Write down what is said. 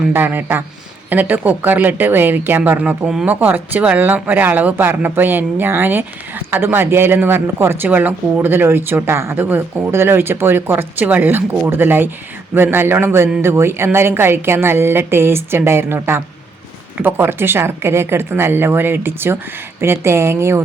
ഉണ്ടാണ് കേട്ടോ. എന്നിട്ട് കുക്കറിലിട്ട് വേവിക്കാൻ പറഞ്ഞു. അപ്പോൾ ഉമ്മ കുറച്ച് വെള്ളം ഒരളവ് പറഞ്ഞപ്പോൾ ഞാൻ അത് മതിയായില്ലെന്ന് പറഞ്ഞ് കുറച്ച് വെള്ളം കൂടുതൽ ഒഴിച്ചു കേട്ടോ. അത് കൂടുതൽ ഒഴിച്ചപ്പോൾ ഒരു കുറച്ച് വെള്ളം കൂടുതലായി, നല്ലോണം വെന്ത് പോയി. എന്നാലും കഴിക്കാൻ നല്ല ടേസ്റ്റ് ഉണ്ടായിരുന്നു കേട്ടോ. അപ്പോൾ കുറച്ച് ശർക്കരയൊക്കെ എടുത്ത് നല്ലപോലെ ഇടിച്ചു. പിന്നെ തേങ്ങയും.